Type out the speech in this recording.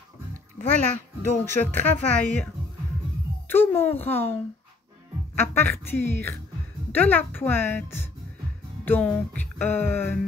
Voilà, donc je travaille tout mon rang à partir de la pointe, donc.